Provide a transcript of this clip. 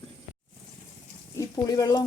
ഈ പുളിവെള്ളം.